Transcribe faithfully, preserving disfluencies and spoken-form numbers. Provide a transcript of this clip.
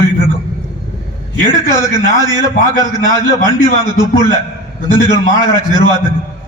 போயிட்டு இருக்கோம். எடுக்கிறதுக்கு நாதியில, பாக்குறதுக்கு நாதியில, வண்டி வாங்க துப்பு இல்ல இந்த திண்டுக்கல் மாநகராட்சி நிர்வாகத்துக்கு.